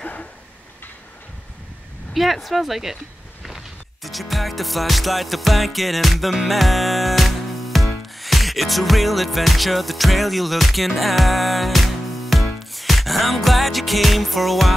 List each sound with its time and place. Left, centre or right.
0.0 s a sound: left
2.1 s speech: centre
3.4 s music: centre